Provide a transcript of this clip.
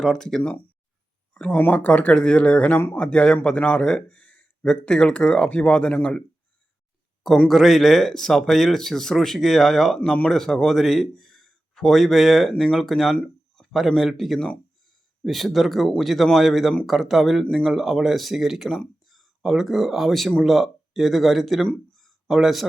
പ്രാർത്ഥിക്കുന്നു. റോമാക്കാർക്കെഴുതിയ ലേഖനം അധ്യായം 16. വ്യക്തികൾക്ക് അഭിവാദനങ്ങൾ. കൊങ്ക്രയിലെ സഭയിൽ ശുശ്രൂഷികയായ നമ്മുടെ സഹോദരി ഫോയിബയെ നിങ്ങൾക്ക് ഞാൻ ഭരമേൽപ്പിക്കുന്നു. വിശുദ്ധർക്ക് ഉചിതമായ വിധം കർത്താവിൽ നിങ്ങൾ അവളെ സ്വീകരിക്കണം. അവൾക്ക് ആവശ്യമുള്ള ഏതു കാര്യത്തിലും അവളെ.